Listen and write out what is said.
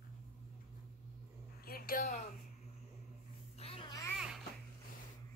You dumb. I'm not.